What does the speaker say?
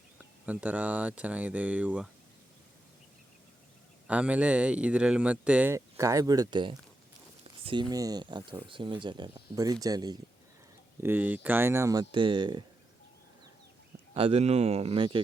ಒಂಥರ ಚೆನ್ನಾಗಿದೆ ಈ ಹೂವು. ಆಮೇಲೆ ಇದರಲ್ಲಿ ಮತ್ತೆ ಕಾಯಿ ಬಿಡುತ್ತೆ. ಸೀಮೆ ಅಥವಾ ಸೀಮೆ ಜಾಲಿ ಅಲ್ಲ, ಬರೀ ಜಾಲಿ. ಈ ಕಾಯಿನ ಮತ್ತೆ ಅದನ್ನು ಮೇಕೆ.